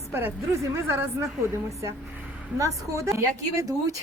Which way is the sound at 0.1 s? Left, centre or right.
Right.